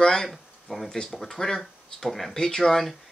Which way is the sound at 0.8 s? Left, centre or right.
Left.